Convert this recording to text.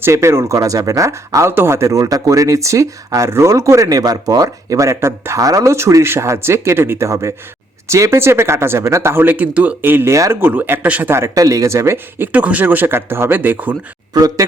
চেপে রোল করা যাবে না, আলতো হাতে রোলটা করে নিচ্ছি। আর রোল করে নেবার পর এবার একটা ধারালো ছুরির সাহায্যে কেটে নিতে হবে। চেপে চেপে কাটা যাবে না, তাহলে কিন্তু এই লেয়ারগুলো একটার সাথে আরেকটা লেগে যাবে। একটু ঘষে ঘষে কাটতে হবে। দেখুন, প্রত্যেক।